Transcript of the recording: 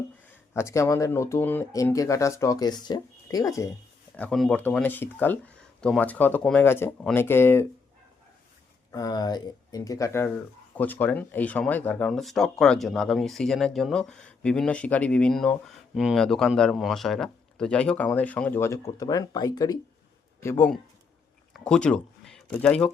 আজকে আমাদের নতুন এনকে কাটা স্টক এসছে, ঠিক আছে। এখন বর্তমানে শীতকাল, তো মাছ খাওয়া তো কমে গেছে, অনেকে এনকে কাটার খোঁজ করেন এই সময়, তার কারণে স্টক করার জন্য আগামী সিজনের জন্য বিভিন্ন শিকারি, বিভিন্ন দোকানদার মহাশয়রা। তো যাই হোক, আমাদের সঙ্গে যোগাযোগ করতে পারেন পাইকারি এবং খুচরো। তো যাই হোক।